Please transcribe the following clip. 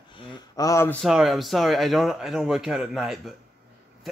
Oh, I'm sorry. I don't work out at night, but.